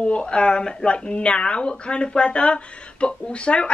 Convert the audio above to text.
Like now kind of weather, but also